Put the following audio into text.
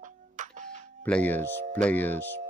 Players, players.